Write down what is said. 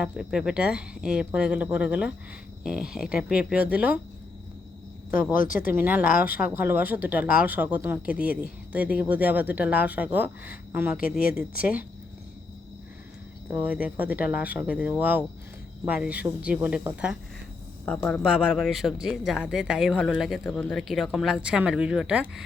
পেঁপেটা এ পড়ে গেলো, পড়ে গেলো। একটা পেঁপেও দিল। তো বলছে তুমি না লাউ শাক ভালোবাসো, দুটো লাউ শাকও তোমাকে দিয়ে দিই। তো এদিকে বোধহয় আবার দুটো লাউ শাকও আমাকে দিয়ে দিচ্ছে। তো ওই দেখো দুটো লাউ শাক দিয়ে, ওয়াও, বাড়ির সবজি বলে কথা, বাবার বাড়ির সবজি যা দেয় তাই ভালো লাগে। তো বন্ধুরা কীরকম লাগছে আমার ভিডিওটা?